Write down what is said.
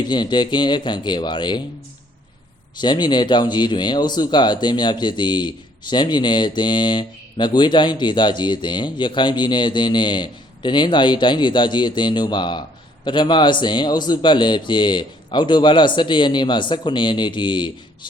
ဖြင့်တည်ခင်းဧည့်ခံခဲ့ပါတယ်။ရှမ်းပြည်နယ်တောင်ကြီးတွင်အုပ်စုကအသင်းများဖြစ်သည့်ရှမ်းပြည်နယ်အသင်း၊မကွေးတိုင်းဒေသကြီးအသင်း၊ရခိုင်ပြည်နယ်အသင်းနှင့်တနင်္သာရီတိုင်းဒေသကြီးအသင်းတို့မှပထမအဆင့်အုပ်စုပတ်လည်အဖြစ်အောက်တိုဘာလ11ရက်နေ့မှ17ရက်နေ့ထိ။